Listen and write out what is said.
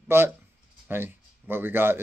But hey, what we got